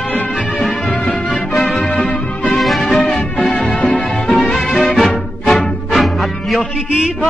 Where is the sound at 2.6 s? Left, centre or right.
Centre.